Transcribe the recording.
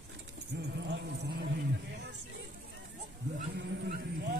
Evo samo malo pažnje. Za sve učesnike.